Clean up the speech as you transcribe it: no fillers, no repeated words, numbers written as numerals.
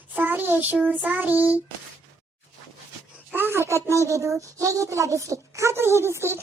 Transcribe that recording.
Sorry Yeshu, sorry. काय हरकत नाही वेदू, हे घे तुला बिस्किट, खा तू हे बिस्किट.